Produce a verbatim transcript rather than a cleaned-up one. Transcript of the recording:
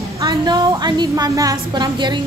I know I need my mask, but I'm getting